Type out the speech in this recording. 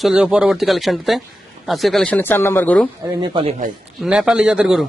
চলে যাবো পরবর্তী কালেকশনটাতে। আজকের কালেকশনে 4 নাম্বার গরু। আরে নেপালি ভাই। নেপালি জাতের গরু।